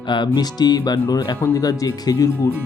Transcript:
মিষ্টি বা এখনকার যে খেজুর গুড়।